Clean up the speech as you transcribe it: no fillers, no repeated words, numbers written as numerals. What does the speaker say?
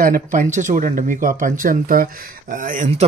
ఆయన పంచె చూడండి, మీకు ఆ పంచె ఎంత.